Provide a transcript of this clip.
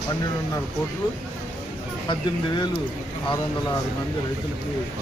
12.5 కోట్లు 18,606 మంది రైతులకి.